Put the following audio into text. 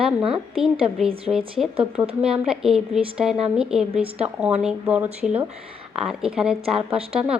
না, তিনটা ব্রিজ রয়েছে। তো প্রথমে আমরা এই ব্রিজটায় নামি। এই ব্রিজটা অনেক বড় ছিল আর এখানে চারপাশটা না।